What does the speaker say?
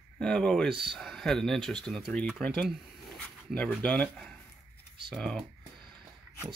I've always had an interest in the 3D printing, never done it, so we'll